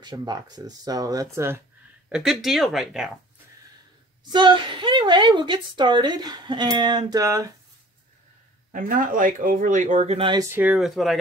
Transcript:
Boxes. So that's a good deal right now. So anyway, we'll get started, and I'm not like overly organized here with what I